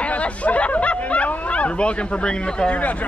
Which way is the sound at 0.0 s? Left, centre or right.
Left.